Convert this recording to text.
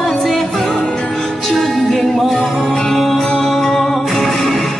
這刻盡凝望。